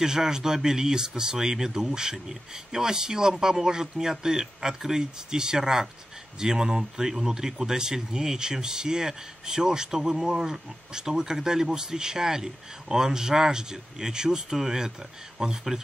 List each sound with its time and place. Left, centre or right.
0.0 s speech: centre